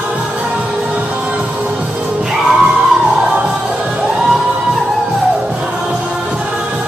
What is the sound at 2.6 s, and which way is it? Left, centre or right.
Music, centre.